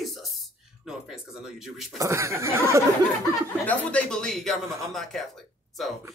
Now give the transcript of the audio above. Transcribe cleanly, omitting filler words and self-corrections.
Jesus. No offense, because I know you're Jewish. That's what they believe. You gotta remember, I'm not Catholic. So.